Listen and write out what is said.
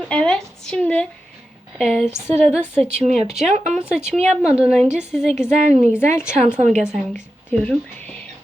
Evet, şimdi sırada saçımı yapacağım. Ama saçımı yapmadan önce size güzel mi güzel çantamı göstermek istiyorum.